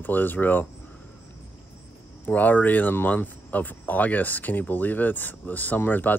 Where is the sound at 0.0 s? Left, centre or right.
Left.